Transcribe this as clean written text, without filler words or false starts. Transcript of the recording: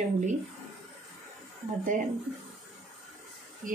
ಹುಳಿ ಮತ್ತು.